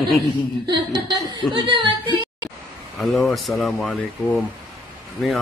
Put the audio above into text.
Udah mati. Halo, assalamualaikum. Ini.